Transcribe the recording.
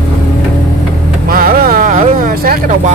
Mà ở sát cái đầu bờ.